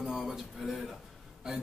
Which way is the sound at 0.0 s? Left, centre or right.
Centre.